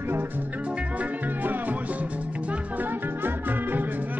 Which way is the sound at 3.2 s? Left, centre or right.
Right.